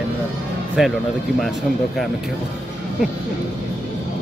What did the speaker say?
Θέλω να δοκιμάσω να το κάνω κι εγώ.